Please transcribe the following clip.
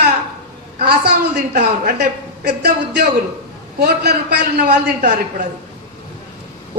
ఆసాములు తింటారు, అంటే పెద్ద ఉద్యోగులు, కోట్ల రూపాయలు ఉన్న వాళ్ళు తింటారు ఇప్పుడు అది.